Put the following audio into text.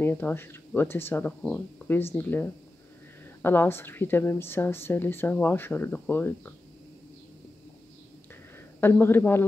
12:09 بإذن الله. العصر في تمام الساعة 3:10. المغرب على.